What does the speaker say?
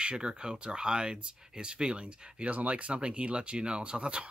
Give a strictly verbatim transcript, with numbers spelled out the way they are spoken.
Sugarcoats or hides his feelings. If he doesn't like something, he lets you know. So that's